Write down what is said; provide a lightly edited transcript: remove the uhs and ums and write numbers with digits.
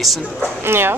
Jason? Yeah.